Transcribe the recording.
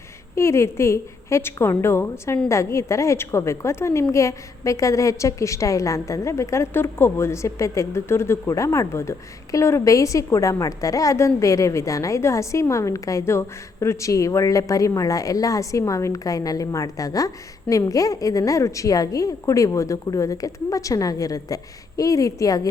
ಈ ರೀತಿ ಹೆಚ್ಕೊಂಡು ಸಣ್ಣದಾಗಿ ಈ ಥರ ಹೆಚ್ಕೋಬೇಕು. ಅಥವಾ ನಿಮಗೆ ಬೇಕಾದರೆ ಹೆಚ್ಚಕ್ಕೆ ಇಷ್ಟ ಇಲ್ಲ ಅಂತಂದರೆ ಬೇಕಾದ್ರೆ ತುರ್ಕೋಬೋದು, ಸಿಪ್ಪೆ ತೆಗೆದು ತುರಿದು ಕೂಡ ಮಾಡ್ಬೋದು. ಕೆಲವರು ಬೇಯಿಸಿ ಕೂಡ ಮಾಡ್ತಾರೆ, ಅದೊಂದು ಬೇರೆ ವಿಧಾನ. ಇದು ಹಸಿ ಮಾವಿನಕಾಯ್ದು ರುಚಿ, ಒಳ್ಳೆ ಪರಿಮಳ ಎಲ್ಲ ಹಸಿ ಮಾವಿನಕಾಯಿನಲ್ಲಿ ಮಾಡಿದಾಗ ನಿಮಗೆ ಇದನ್ನು ರುಚಿಯಾಗಿ ಕುಡಿಬೋದು, ಕುಡಿಯೋದಕ್ಕೆ ತುಂಬ ಚೆನ್ನಾಗಿರುತ್ತೆ. ಈ ರೀತಿಯಾಗಿ.